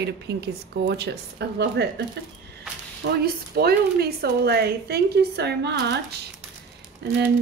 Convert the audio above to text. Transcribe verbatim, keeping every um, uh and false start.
Of pink is gorgeous. I love it. Oh, you spoiled me, Soleil. Thank you so much. And then